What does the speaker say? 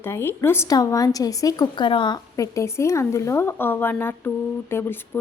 ఇప్పుడు stove on చేసి cooker పెట్టేసి అందులో 1 or 2 table spoon.